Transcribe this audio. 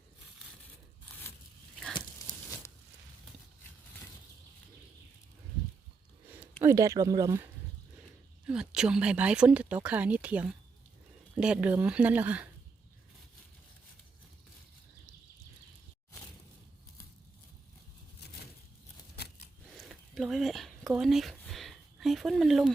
โอ้ยแดดรมๆว่าช่วงบ่ายๆฝนจะตกค่ะนี่เถียง แดดเริ่มนั่นแหละค่ะ ปล่อยไว้ก่อนให้ฝนมันลง